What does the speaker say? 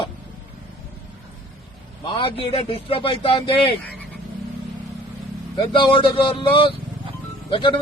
మాకు ఈడ డిస్టర్బ్ అవుతుంది. పెద్ద ఓడుగూరులో సెకండ్.